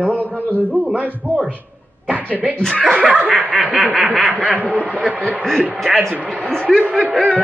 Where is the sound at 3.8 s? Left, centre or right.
Right.